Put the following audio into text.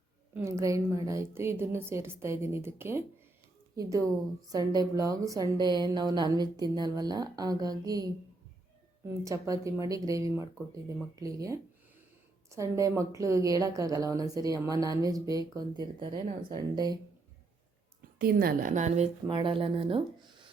Grind ಮಾಡಾಯಿತು. ಇದನ್ನು ಸೇರಿಸ್ತಾ ಇದ್ದೀನಿ ಇದಕ್ಕೆ. ಇದು Sunday vlog. Sunday ನಾವು ನಾನ್ ವೆಜ್ ತಿನ್ನಲ್ವಲ್ಲ, ಹಾಗಾಗಿ ಚಪಾತಿ ಮಾಡಿ ಗ್ರೇವಿ ಮಾಡಿಕೊಟ್ಟಿದ್ದೆ ಮಕ್ಕಳಿಗೆ. ಸಂಡೇ ಮಕ್ಳಿಗೆ ಹೇಳೋಕ್ಕಾಗಲ್ಲ, ಒಂದೊಂದ್ಸರಿ ಅಮ್ಮ ನಾನ್ ವೆಜ್ ಬೇಕು ಅಂತಿರ್ತಾರೆ. ನಾವು ಸಂಡೇ ತಿನ್ನಲ್ಲ, ನಾನ್ ವೆಜ್ ಮಾಡಲ್ಲ ನಾನು.